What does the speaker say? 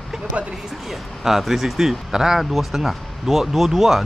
Dapat 360 ya? Ah, 360. Tak ada 2.5. Dua, dua, dua.